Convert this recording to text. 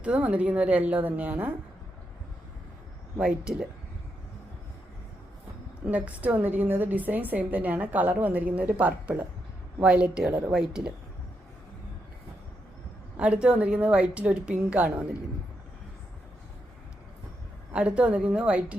അടുത്തത് വന്നിരിക്കുന്ന ഒരു യെല്ലോ തന്നെയാണ് വൈറ്റിൽ. നെക്സ്റ്റ് വന്നിരിക്കുന്നത് ഡിസൈൻ സെയിം തന്നെയാണ്. കളർ വന്നിരിക്കുന്നത് ഒരു purple, violet colour വൈറ്റിൽ. അടുത്ത് വന്നിരിക്കുന്നത് വൈറ്റിലൊരു പിങ്കാണ് വന്നിരിക്കുന്നത്. അടുത്ത് വന്നിരിക്കുന്നത് വൈറ്റിൽ.